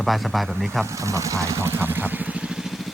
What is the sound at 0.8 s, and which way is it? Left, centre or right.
Vehicle, right.